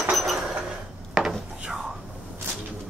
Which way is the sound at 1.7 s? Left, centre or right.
Centre.